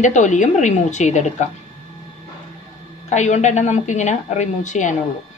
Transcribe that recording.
ഇതിന്റെ തൊലിയും റിമൂവ് ചെയ്തെടുക്കാം. കൈ കൊണ്ട് തന്നെ നമുക്കിങ്ങനെ റിമൂവ് ചെയ്യാനുള്ളൂ.